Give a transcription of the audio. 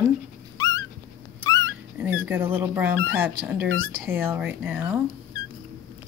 And he's got a little brown patch under his tail right now.